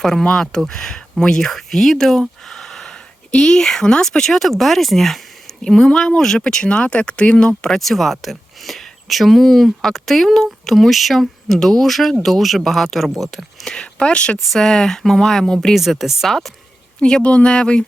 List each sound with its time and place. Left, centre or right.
0.0 s speech: centre
7.7 s speech: centre
13.7 s speech: centre
15.7 s speech: centre
17.0 s speech: centre